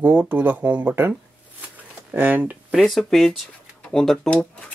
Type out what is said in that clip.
Go to the home button and press a page on the top.